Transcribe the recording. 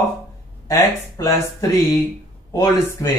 X plus 3 whole square.